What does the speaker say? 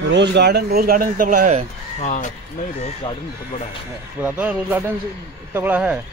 रोज garden इतना बड़ा है? हाँ, नहीं, रोज गार्डन बहुत बड़ा है। बताता हूँ, रोज गार्डन इतना बड़ा है।